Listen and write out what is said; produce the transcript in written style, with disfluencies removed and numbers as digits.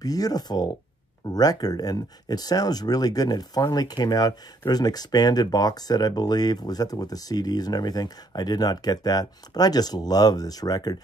Beautiful record, and it sounds really good, and it finally came out. There's an expanded box set, I believe. Was that with the CDs and everything? I did not get that, but I just love this record.